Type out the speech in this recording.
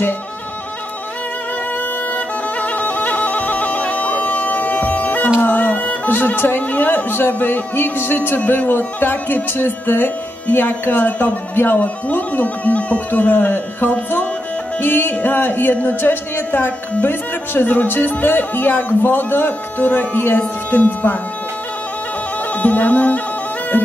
Życzenie, żeby ich życie było takie czyste, jak to białe płótno, po które chodzą, i jednocześnie tak bystre, przezroczyste, jak woda, która jest w tym dzbanku. Biляна.